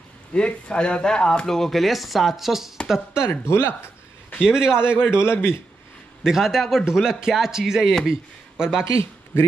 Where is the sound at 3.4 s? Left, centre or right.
Left.